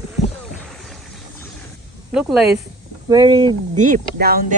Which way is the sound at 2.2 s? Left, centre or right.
Centre.